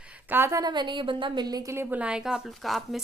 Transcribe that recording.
कहा था ना मैंने, ये बंदा मिलने के लिए बुलाएगा। आप में।